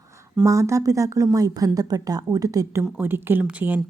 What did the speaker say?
മാതാപിതാക്കളുമായി ബന്ധപ്പെട്ട ഒരു തെറ്റും ഒരിക്കലും ചെയ്യാൻ.